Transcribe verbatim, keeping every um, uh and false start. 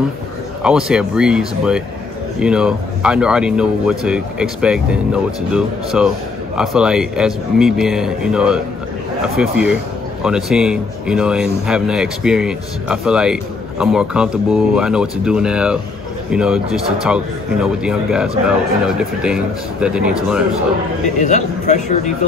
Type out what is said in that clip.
I wouldn't say a breeze, but you know, I already know what to expect and know what to do. So I feel like as me being, you know, a fifth year on the team, you know, and having that experience, I feel like I'm more comfortable. I know what to do now, you know, just to talk, you know, with the young guys about, you know, different things that they need to learn. So is that pressure? Do you feel